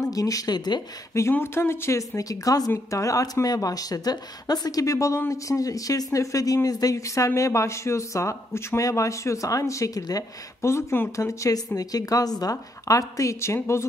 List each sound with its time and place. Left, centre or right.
0.0 s speech: left
1.4 s a woman's voice: left
10.6 s a woman's voice: left